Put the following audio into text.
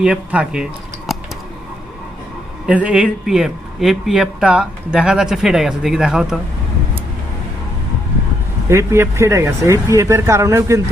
PF থাকে, এই পিএফটা দেখা যাচ্ছে ফেটে গেছে, দেখি দেখাও তো, এই পিএফ ফেটে গেছে। এই পিএফ এর কারণেও কিন্তু।